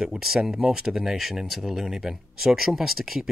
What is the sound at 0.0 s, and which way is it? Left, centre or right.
Speech, centre.